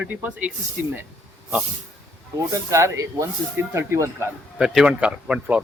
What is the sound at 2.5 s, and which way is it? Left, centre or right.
Speech, right.